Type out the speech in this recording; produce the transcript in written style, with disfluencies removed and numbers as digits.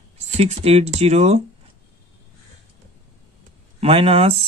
680 minus.